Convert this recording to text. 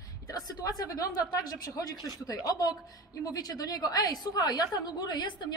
I teraz sytuacja wygląda tak, że przychodzi ktoś tutaj obok i mówicie do niego: ej, słuchaj, ja tam u góry jestem, nie